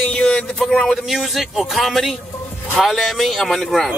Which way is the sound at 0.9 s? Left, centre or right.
Centre.